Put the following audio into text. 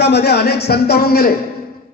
मध्ये अनेक संत होऊन गेले.